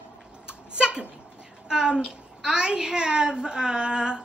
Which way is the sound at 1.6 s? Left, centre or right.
Centre.